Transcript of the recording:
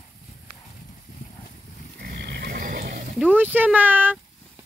Doucement.